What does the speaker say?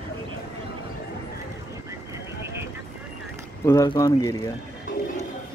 उधर कौन गिर गया?